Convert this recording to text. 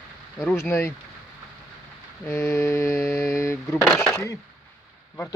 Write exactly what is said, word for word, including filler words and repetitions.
Różnej yy, grubości. Warto.